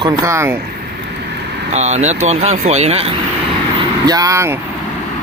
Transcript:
ค่อนข้าง เนื้อตัวค่อนข้างสวยอยู่นะ ยาง